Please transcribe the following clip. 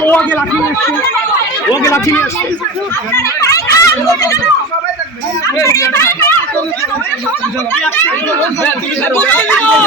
ও আগে লাঠি নিয়ে আসছে, ও আগে লাঠি নিয়ে আসছে।